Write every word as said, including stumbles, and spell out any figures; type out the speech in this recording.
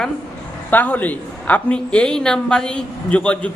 তাহলে আপনি এই নাম্বারেই যোগাযোগ।